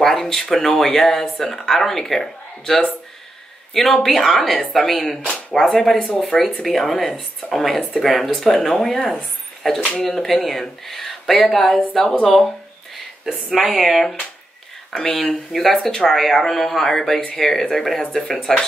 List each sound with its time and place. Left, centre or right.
0.0 s speech: centre
5.9 s speech: left
6.9 s speech: centre
13.3 s speech: centre